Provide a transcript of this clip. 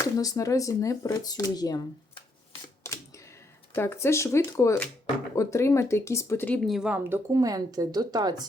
У нас наразі не працює. Так, це швидко отримати якісь потрібні вам документи, дотації.